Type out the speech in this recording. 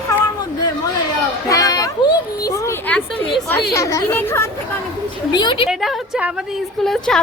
খাওয়ার মধ্যে মজা। হ্যাঁ, খুব মিষ্টি, এত মিষ্টি, কিনে খাওয়ার থেকে অনেক বেশি বিউটি। এটা হচ্ছে আমাদের স্কুলের।